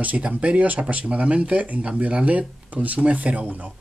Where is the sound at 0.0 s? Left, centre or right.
Right.